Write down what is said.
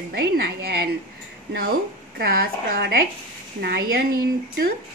By 9. Now cross product 9 into